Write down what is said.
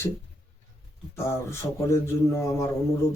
তার সকলের জন্য আমার অনুরোধ।